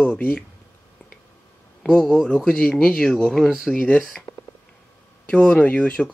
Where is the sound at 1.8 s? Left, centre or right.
Centre.